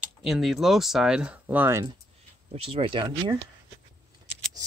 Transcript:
In the low side line, which is right down here.